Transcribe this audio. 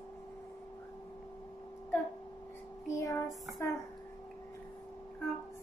一二三。